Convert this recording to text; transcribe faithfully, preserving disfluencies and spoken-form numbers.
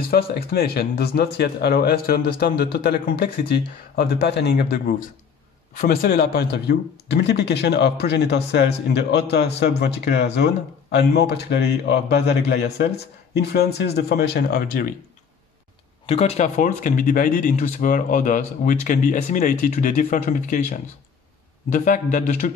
This first explanation does not yet allow us to understand the total complexity of the patterning of the grooves. From a cellular point of view, the multiplication of progenitor cells in the outer subventricular zone, and more particularly of basal glia cells, influences the formation of gyri. The cortical folds can be divided into several orders, which can be assimilated to their different ramifications. The fact that the structure